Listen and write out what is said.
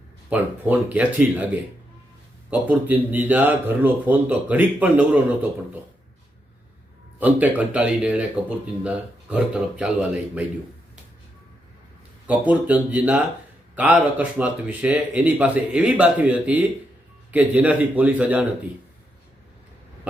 પણ ફોન ક્યાંથી લાગે? કપૂરચંદજીના ઘરનો ફોન તો ઘડીક પણ નવરો નહોતો પડતો. અંતે કંટાળીને એણે કપૂરચંદના ઘર તરફ ચાલવા લઈ માંડ્યું. કપૂરચંદજીના કાર અકસ્માત વિશે એની પાસે એવી બાતમી હતી કે જેનાથી પોલીસ અજાણ હતી.